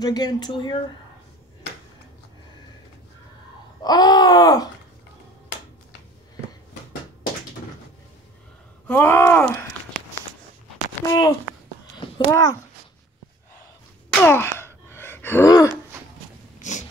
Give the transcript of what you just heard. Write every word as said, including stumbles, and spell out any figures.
Game two here. Oh! Ah! Oh! Ah! Ah!